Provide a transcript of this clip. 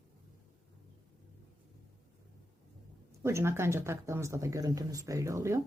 Ucuna kanca taktığımızda da görüntümüz böyle oluyor.